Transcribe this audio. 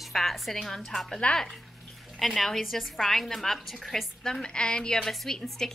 Fat sitting on top of that. And now he's just frying them up to crisp them, and you have a sweet and sticky.